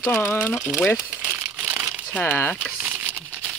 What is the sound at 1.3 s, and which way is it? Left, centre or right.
Crumpling, right.